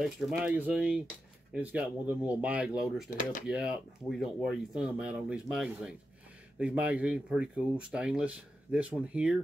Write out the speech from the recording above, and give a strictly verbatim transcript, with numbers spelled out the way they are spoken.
Extra magazine, and it's got one of them little mag loaders to help you out where you don't wear your thumb out on these magazines. These magazines are pretty cool, stainless. This one here.